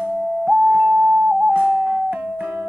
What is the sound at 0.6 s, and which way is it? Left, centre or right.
Music, right.